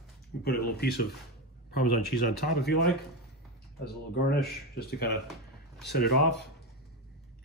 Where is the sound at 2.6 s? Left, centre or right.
Left.